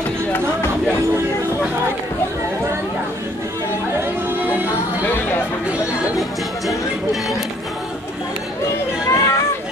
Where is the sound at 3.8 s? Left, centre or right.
Right.